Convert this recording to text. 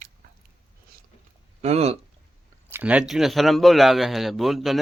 નૈતિકને શરમ બહુ લાગે છે, બોલતો.